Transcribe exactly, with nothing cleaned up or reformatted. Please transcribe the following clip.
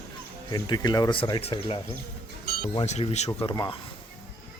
Entry केल्यावरच right साईडला आहे भगवान श्री विश्वकर्मा.